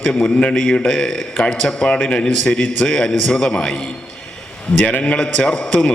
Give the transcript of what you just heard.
മുന്നണിയുടെ കാഴ്ചപ്പാടിനനുസരിച്ച് അനുസൃതമായി ജനങ്ങളെ ചേർത്ത്.